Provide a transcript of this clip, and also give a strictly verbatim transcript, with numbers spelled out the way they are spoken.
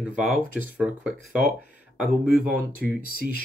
Valve, just for a quick thought, and we'll move on to C.